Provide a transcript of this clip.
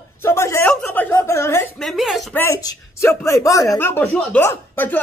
Sou bajulador, eu não sou bajulador, não. Me respeite, seu playboy. Meu bajulador?